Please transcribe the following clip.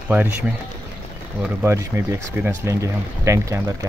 बारिश में, और बारिश में भी एक्सपीरियंस लेंगे हम टेंट के अंदर क्या।